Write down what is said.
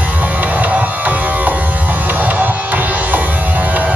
(no speech)